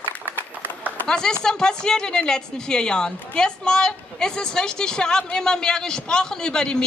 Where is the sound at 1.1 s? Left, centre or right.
Centre.